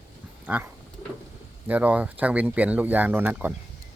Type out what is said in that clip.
อ่ะ เดี๋ยวรอช่างวินเปลี่ยนลูกยางโดนัทก่อน